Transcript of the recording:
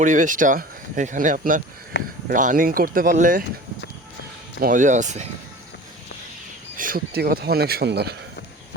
পরিবেশটা এখানে আপনার রানিং করতে পারলে মজা আছে, সত্যি কথা অনেক সুন্দর।